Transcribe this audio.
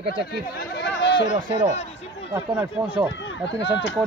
Calchaquí, 0-0. Gastón Alfonso, la tiene Sánchez.